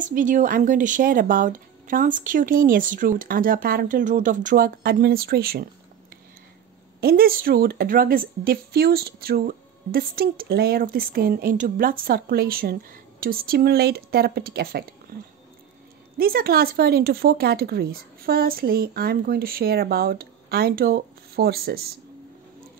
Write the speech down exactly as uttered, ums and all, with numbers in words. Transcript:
This video I'm going to share about transcutaneous route and a parenteral route of drug administration. In this route, a drug is diffused through distinct layer of the skin into blood circulation to stimulate therapeutic effect. These are classified into four categories. Firstly, I'm going to share about iontophoresis.